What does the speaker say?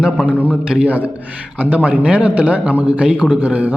என்ன பண்ணணும்னு தெரியாது. அந்த மாதிரி நேரத்தில் நமக்கு கை கொடுக்கறது தான்.